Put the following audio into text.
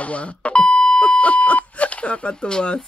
Kakatuwa.